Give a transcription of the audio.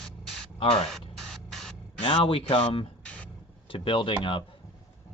All right, now we come to building up.